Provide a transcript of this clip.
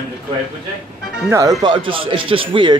No, but it's just weird.